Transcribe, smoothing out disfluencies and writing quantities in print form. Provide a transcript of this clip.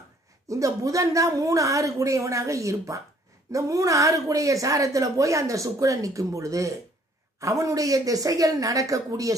இந்த புதன் தான் 3 6 கூடியவனாக இருப்பான். இந்த 3 6 கூடிய சாரத்தில் போய் அந்த சுக்கிரன் நிற்கும் பொழுது அவனுடைய திசைகள் நடக்கக்கூடிய